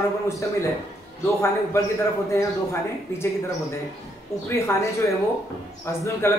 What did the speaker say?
पर मुश्तमिल है। दो खाने ऊपर की तरफ होते हैं और दो खाने नीचे की तरफ होते हैं। ऊपरी खाने जो है वो अज़्नुल कल्ब।